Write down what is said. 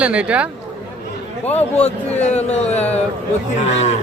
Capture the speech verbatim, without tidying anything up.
এটা? ও বলছি হলো বত্রিশ।